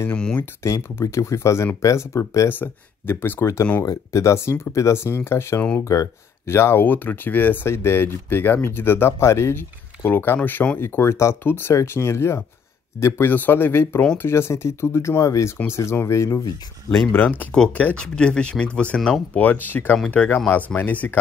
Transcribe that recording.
Muito tempo, porque eu fui fazendo peça por peça, depois cortando pedacinho por pedacinho e encaixando no lugar. Já a outra eu tive essa ideia de pegar a medida da parede, colocar no chão e cortar tudo certinho ali, ó. Depois eu só levei pronto e já sentei tudo de uma vez, como vocês vão ver aí no vídeo. Lembrando que qualquer tipo de revestimento você não pode esticar muita argamassa, mas nesse caso